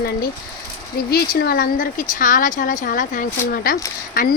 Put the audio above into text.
అండి. రివ్యూ ఇచ్చిన వాళ్ళందరికీ చాలా చాలా చాలా thanks అనమాట. అన్ని.